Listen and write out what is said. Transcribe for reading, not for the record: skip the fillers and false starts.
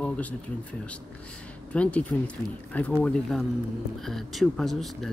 August the 21st, 2023. I've already done two puzzles, the